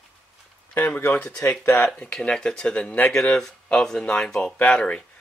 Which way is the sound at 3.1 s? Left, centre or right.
Centre.